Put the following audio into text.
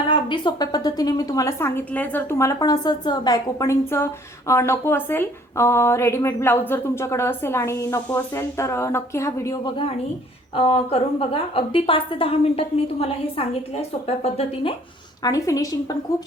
अगदी सोप्या पद्धतीने मी तुम्हाला सांगितलं आहे. जर तुम्हाला पण असंच बॅक ओपनिंगचं नको असेल, रेडीमेड ब्लाऊज जर तुमच्याकडं असेल आणि नको असेल तर नक्की हा व्हिडिओ बघा आणि करून बघा. अगदी 5 ते 10 मिनटात मी तुम्हाला हे सांगितलं आहे सोप्या पद्धतीने आणि फिनिशिंग पण खूप.